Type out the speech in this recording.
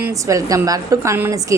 Welcome back to Kanmani's.